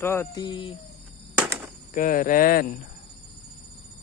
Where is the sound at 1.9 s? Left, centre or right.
Left.